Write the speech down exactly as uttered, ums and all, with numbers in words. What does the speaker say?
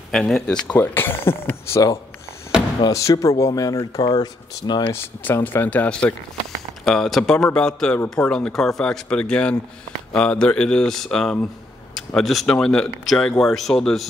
And it is quick. So, uh, super well-mannered car. It's nice. It sounds fantastic. Uh, it's a bummer about the report on the Carfax, but again, uh, there it is. Um, uh, just knowing that Jaguar sold this.